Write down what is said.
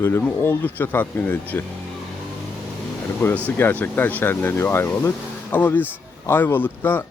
Bölümü oldukça tatmin edici. Yani burası gerçekten şenleniyor Ayvalık. Ama biz Ayvalık'ta